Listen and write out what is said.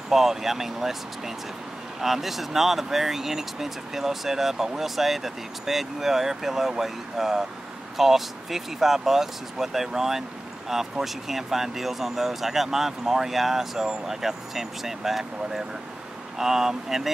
Quality, I mean less expensive. This is not a very inexpensive pillow setup. I will say that the Exped UL Air Pillow costs 55 bucks is what they run. Of course, you can find deals on those. I got mine from REI, so I got the 10% back or whatever. And then